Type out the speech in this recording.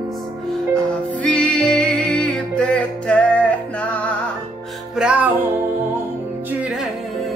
A vida eterna, pra onde irei?